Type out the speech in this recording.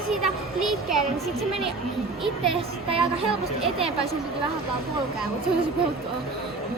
Siitä liikkeelle, niin sit se meni itse tai aika helposti eteenpäin, sun piti vähän vaan polkea, mutta se oli tosi pelottavaa.